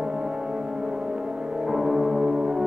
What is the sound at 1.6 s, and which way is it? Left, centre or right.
Music, centre.